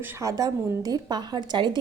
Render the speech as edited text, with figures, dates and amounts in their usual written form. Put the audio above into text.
সাদা মন্দির, পাহাড় চারিদিকে।